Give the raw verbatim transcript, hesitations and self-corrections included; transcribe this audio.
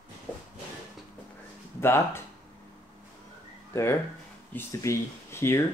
That there used to be here.